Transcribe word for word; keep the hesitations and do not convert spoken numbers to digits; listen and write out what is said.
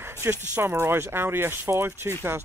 Just to summarise, Audi S five two thousand.